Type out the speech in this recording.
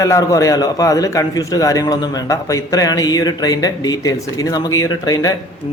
എല്ലാവർക്കും അറിയാമല്ലോ. അപ്പോൾ അതിൽ കൺഫ്യൂസ്ഡ് കാര്യങ്ങളൊന്നും വേണ്ട. അപ്പോൾ ഇത്രയാണ് ഈ ഒരു ട്രെയിനിന്റെ ഡീറ്റെയിൽസ്. ഇനി നമുക്ക് ഈ ഒരു ട്രെയിനിന്റെ